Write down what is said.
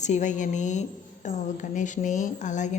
శివయ్యని, గణేష్ని, అలాగే.